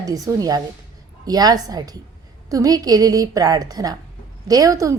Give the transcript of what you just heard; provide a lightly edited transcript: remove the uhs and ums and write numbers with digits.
दिसून यावेत यासाठी तुम्ही केलेली प्रार्थना देव.